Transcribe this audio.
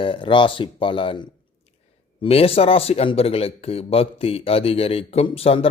ராசி பலன். மேசராசி அன்பர்களுக்கு பக்தி அதிகரிக்கும். சந்திர.